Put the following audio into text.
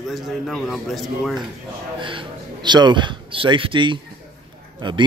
Legendary number, and I'm blessed to be wearing it. So, safety, being